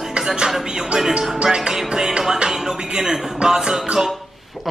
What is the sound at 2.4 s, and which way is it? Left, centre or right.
Speech, right.